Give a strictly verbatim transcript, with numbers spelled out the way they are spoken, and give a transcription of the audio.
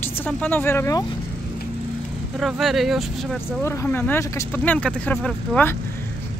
Czy co tam panowie robią? Rowery już, proszę bardzo, uruchomione. Już jakaś podmianka tych rowerów była.